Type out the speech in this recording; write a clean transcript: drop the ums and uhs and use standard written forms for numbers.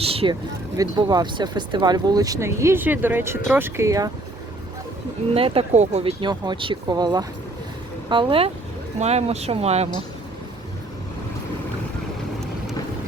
Ще відбувався фестиваль вуличної їжі. До речі, трошки я не такого від нього очікувала. Але маємо, що маємо.